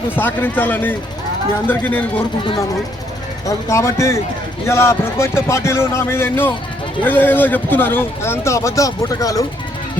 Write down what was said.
సహకరించాలని మీ అందరికీ నేను కోరుకుంటున్నాను. కాబట్టి ఇలా ప్రతిపక్ష పార్టీలు నా మీద ఎన్నో ఏదో ఏదో చెప్తున్నారు, అదంతా అబద్ధ బూటకాలు.